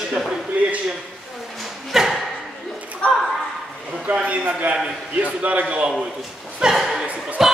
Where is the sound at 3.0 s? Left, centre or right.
Left.